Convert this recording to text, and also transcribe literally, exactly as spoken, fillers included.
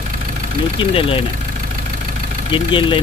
นิ้วจิ้มได้เลยเนี่ย เย็นๆเลย